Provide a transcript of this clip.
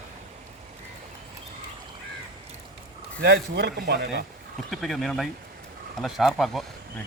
ഇത് ചൂരൽക്കൊമ്പാണ് കേട്ടോ. കുത്തിപ്പിടിക്കുന്ന മീനുണ്ടായി നല്ല ഷാർപ്പാക്കുക.